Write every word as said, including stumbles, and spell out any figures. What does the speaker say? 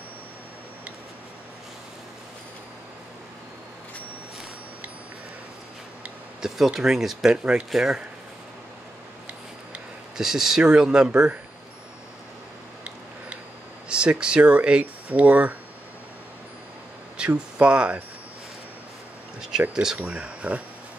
The filtering is bent right there. This is serial number six zero eight four two five. Let's check this one out, huh?